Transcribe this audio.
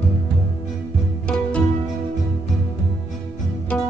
(no speech)